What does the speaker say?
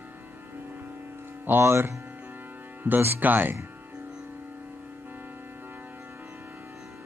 Or the sky.